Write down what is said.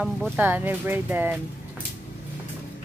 Rambutan ni Brayden.